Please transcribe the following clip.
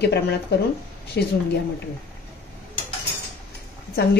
प्रमाणात करून शिजवून घ्या मटर. चांगली.